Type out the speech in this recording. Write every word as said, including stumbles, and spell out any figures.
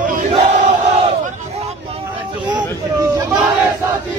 हमारे साथी।